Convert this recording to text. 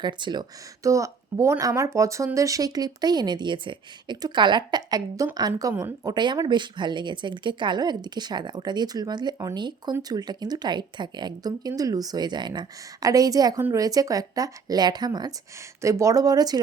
ছিল। তো বোন আমার পছন্দের সেই ক্লিপটাই এনে দিয়েছে। একটু কালারটা একদম আনকমন, ওটাই আমার বেশি ভালো লেগেছে। একদিকে কালো একদিকে সাদা। ওটা দিয়ে চুল বাঁধলে অনেকক্ষণ চুলটা কিন্তু টাইট থাকে, একদম কিন্তু লুজ হয়ে যায় না। আর এই যে এখন রয়েছে কয়েকটা ল্যাঠা মাছ, তো এই বড় বড় ছিল।